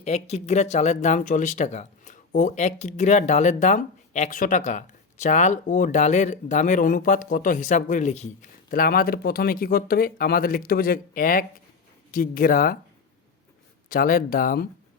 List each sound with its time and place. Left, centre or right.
0.0 s speech: left
13.9 s speech: left